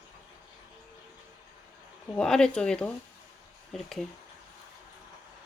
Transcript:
그리고 아래쪽에도 이렇게.